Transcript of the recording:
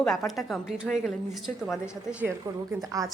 ব্যাপারটা কমপ্লিট হয়ে গেলে নিশ্চয়ই তোমাদের সাথে শেয়ার করবো, কিন্তু আজ।